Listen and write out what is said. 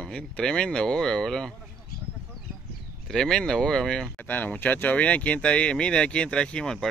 Tremenda boga, boludo. Tremenda boga, amigo. Acá están los muchachos. Miren quién está ahí. Miren a quién trajimos.